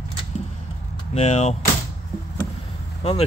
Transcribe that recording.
Now, on the